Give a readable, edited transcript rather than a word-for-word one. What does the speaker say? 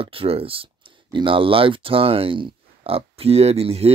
Actress. In her lifetime, appeared in.